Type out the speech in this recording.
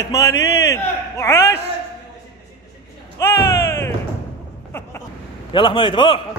80 وعش. يلا حميد روح.